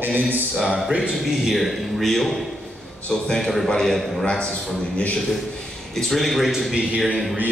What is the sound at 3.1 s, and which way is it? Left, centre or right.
A man's voice, centre.